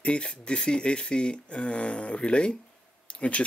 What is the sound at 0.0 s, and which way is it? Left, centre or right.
Speech, left.